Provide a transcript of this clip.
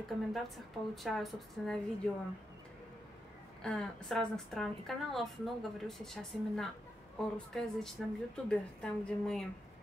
Рекомендациях получаю, собственно, видео с разных стран и каналов, но говорю сейчас именно о русскоязычном ютубе, там, где мы